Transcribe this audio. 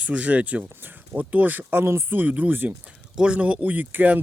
Сюжетів. Отож, анонсую, друзі, кожного уікенду.